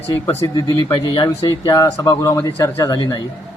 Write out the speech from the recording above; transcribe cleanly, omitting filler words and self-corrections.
प्रसिद्धी दिली पाहिजे, याविषयी त्या सभागृहामध्ये चर्चा झाली नाही.